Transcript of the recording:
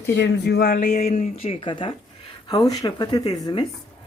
Köftelerimiz yuvarlayıncaya kadar havuçla patatesimiz.